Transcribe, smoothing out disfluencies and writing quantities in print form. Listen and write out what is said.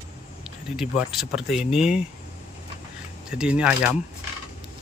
Jadi dibuat seperti ini. Jadi ini ayam.